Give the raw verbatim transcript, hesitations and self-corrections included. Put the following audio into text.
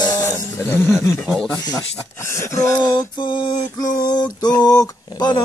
And the whole finished. Frog, frog, dog, dog.